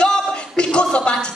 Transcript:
Job because of attitude.